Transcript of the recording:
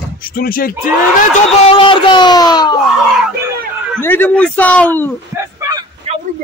Şutunu çekti ve top ağlarda. Nedim Uysal.